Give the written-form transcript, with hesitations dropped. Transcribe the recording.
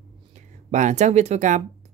បាទអញ្ចឹងវាធ្វើការ។